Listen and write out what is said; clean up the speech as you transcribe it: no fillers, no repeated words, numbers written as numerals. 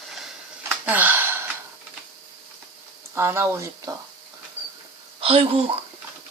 아, 안 하고 싶다. 아이고.